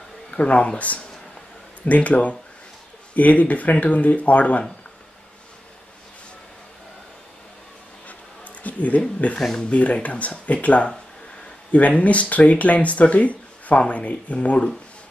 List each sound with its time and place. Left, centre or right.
0.3 s speech: left
8.6 s a sound: left
9.3 s speech: left